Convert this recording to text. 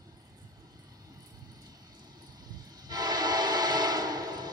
(no speech)